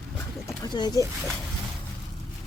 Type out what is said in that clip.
덮어줘야지.